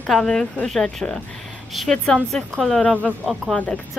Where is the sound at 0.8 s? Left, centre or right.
Centre.